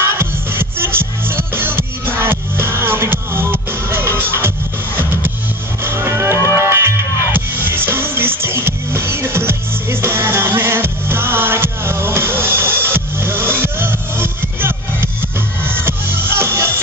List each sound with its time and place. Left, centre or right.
0.0 s music: right